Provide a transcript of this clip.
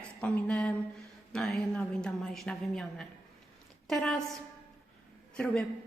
Wspominałem, no a jedna winda ma iść na wymianę. Teraz zrobię.